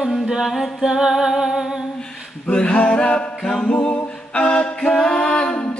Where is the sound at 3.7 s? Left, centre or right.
Left.